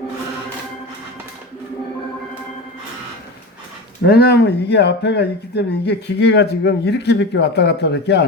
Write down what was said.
왜냐하면 이게 앞에가 있기 때문에 이게 기계가 지금 이렇게밖에 왔다 갔다 밖에 안.